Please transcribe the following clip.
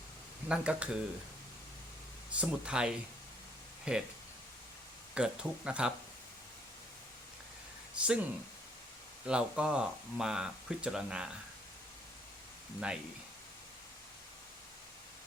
นั่นก็คือ สมุทัย เหตุ เกิดทุกข์นะครับ ซึ่ง เราก็มาพิจารณา ใน